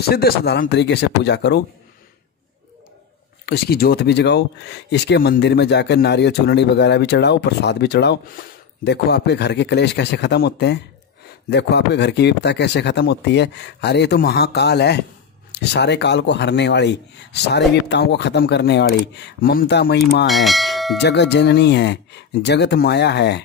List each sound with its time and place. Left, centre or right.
0.1 s speech: left
3.4 s speech: left
20.2 s speech: centre
21.0 s speech: left